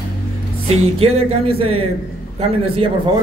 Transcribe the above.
Si quiere, cambien de silla, por favor.